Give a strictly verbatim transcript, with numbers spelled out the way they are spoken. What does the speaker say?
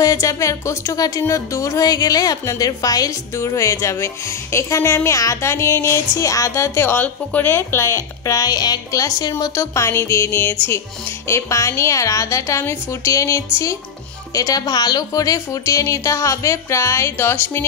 হয়ে যাবে, আর কোষ্ঠকাঠিন্য দূর হয়ে গেলে আপনাদের পাইলস দূর হয়ে যাবে। এখানে আমি আদা নিয়ে নিয়েছি, আদাতে অল্প করে প্রায় প্রায় এক গ্লাসের মতো পানি দিয়ে নিয়েছি। এই পানি আর আদাটা আমি ফুটিয়ে নিচ্ছি। এটা ভালো করে ফুটিয়ে নিতে হবে প্রায় দশ মিনিট।